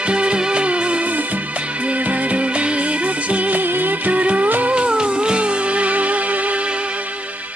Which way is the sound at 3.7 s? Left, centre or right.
Right.